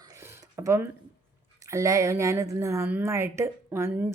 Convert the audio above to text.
അപ്പം അല്ല, ഞാനിത് നന്നായിട്ട് 5